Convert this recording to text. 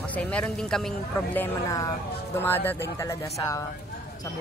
Kasi meron din kaming problema na dumadating talaga sa